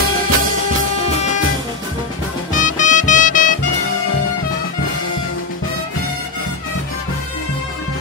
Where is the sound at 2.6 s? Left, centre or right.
Left.